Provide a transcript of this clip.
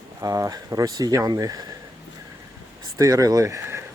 А росіяни стирили.